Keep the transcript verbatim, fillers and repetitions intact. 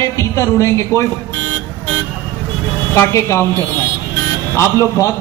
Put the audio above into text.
तीतर उड़ेंगे, कोई के काम करना है। आप लोग बहुत।